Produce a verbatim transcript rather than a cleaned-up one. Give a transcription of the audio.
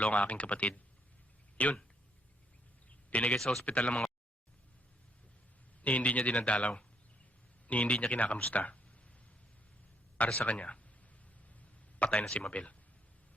Ang aking kapatid. Yun. Linagay sa ospital ng mga... Ni hindi niya dinadalaw. Ni hindi niya kinakamusta. Para sa kanya, patay na si Mabel.